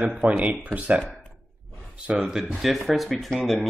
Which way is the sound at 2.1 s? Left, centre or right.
Centre.